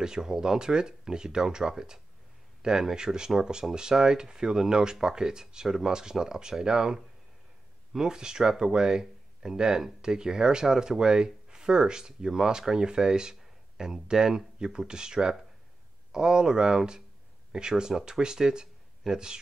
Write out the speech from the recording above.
That you hold on to it and that you don't drop it. Then make sure the snorkel's on the side, feel the nose pocket so the mask is not upside down. Move the strap away and then take your hairs out of the way. First your mask on your face and then you put the strap all around. Make sure it's not twisted and that the